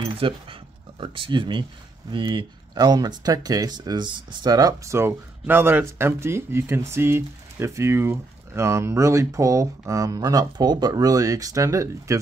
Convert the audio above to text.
Zip, or excuse me, the Elements TechCase is set up. So now that it's empty, you can see if you really pull, or not pull, but really extend it, it gives